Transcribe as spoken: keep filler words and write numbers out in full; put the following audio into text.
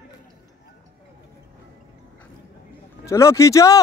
चलो खींचो।